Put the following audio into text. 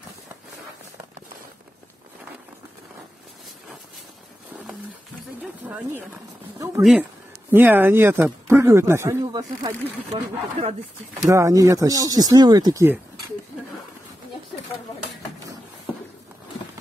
Зайдете, они добрые. Не, они это, прыгают нафиг. Они у вас одежду порвут от радости. Да, они это, счастливые такие. Меня все порвали.